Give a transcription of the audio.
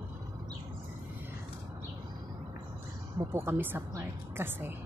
Umupo kami sa park kasi.